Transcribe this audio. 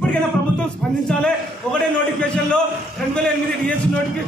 ఇప్పటికైనా ప్రభుత్వం స్పందించాలి. ఒకటే నోటిఫికేషన్లో 2008 డిఎస్సి నోటిఫికేషన్.